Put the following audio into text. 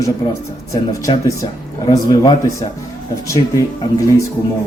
Дуже просто: це навчатися, розвиватися та вчити англійську мову.